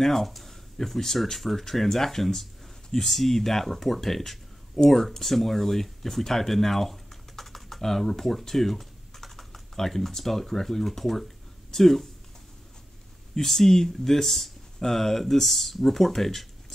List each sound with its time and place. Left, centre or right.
0.0 s speech: centre
13.3 s speech: centre